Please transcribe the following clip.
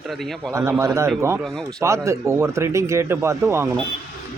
அந்த மாதிரி தான் இருக்கும். பார்த்து ஒவ்வொருத்தர்கிட்டையும் கேட்டு பார்த்து வாங்கணும்.